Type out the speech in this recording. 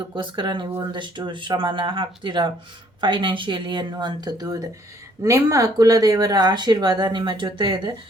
ಅದಕ್ಕೋಸ್ಕರ ನೀವು ಒಂದಷ್ಟು ಶ್ರಮನ ಹಾಕ್ತೀರಾ ಫೈನಾನ್ಷಿಯಲಿ ಅನ್ನುವಂಥದ್ದು ಇದೆ. ನಿಮ್ಮ ಕುಲದೇವರ ಆಶೀರ್ವಾದ ನಿಮ್ಮ ಜೊತೆ ಇದೆ.